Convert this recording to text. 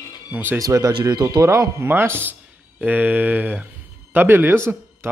Não sei se vai dar direito autoral, mas tá beleza, tá?